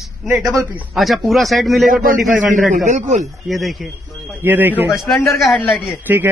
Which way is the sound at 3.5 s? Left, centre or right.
Centre.